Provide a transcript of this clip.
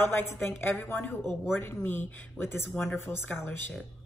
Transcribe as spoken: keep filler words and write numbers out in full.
I would like to thank everyone who awarded me with this wonderful scholarship.